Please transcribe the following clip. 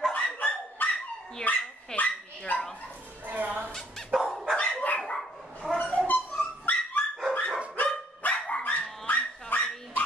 You're okay, baby girl. Aw, I'm sorry.